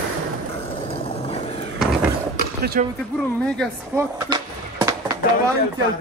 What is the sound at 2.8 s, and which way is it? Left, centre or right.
Speech, right.